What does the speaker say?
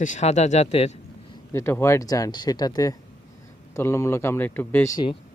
সাদা জাতের যেটা হোয়াইট জায়ান্ট, সেটাতে তুলনামূলক আমরা একটু বেশি।